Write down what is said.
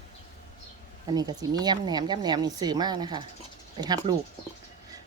อันนี้ก็สิมียำแหนมยำแหนมนี่ซื้อมานะคะ ไปฮับลูก